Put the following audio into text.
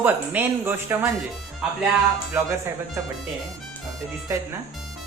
Main गोष्ट म्हणजे आपल्या ब्लॉगर साहेबांचा बड्डे आहे, ते दिसत आहेत ना.